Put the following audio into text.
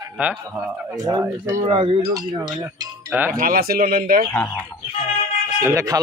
হ্যাঁ হ্যাঁ, খালা ছিল না? হ্যাঁ হ্যাঁ। খাল।